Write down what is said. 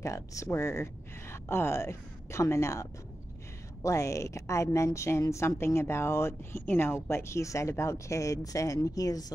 Ups were coming up. Like, I mentioned something about, you know, what he said about kids, and he's